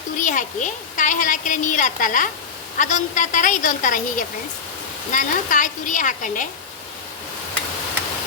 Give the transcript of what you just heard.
ತುರಿ ಹಾಕಿ, ಕಾಯಿ ಹಾಲು ಹಾಕಿದ್ರೆ ನೀರು ಹತ್ತಲ್ಲ. ಅದೊಂದು ಥರ, ಇದೊಂದು ಥರ ಹೀಗೆ ಫ್ರೆಂಡ್ಸ್. ನಾನು ಕಾಯಿ ತುರಿ ಹಾಕೊಂಡೆ.